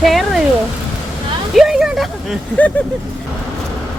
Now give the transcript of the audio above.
Share തരുമോ? അയ്യോ, എനിക്ക് വേണ്ട.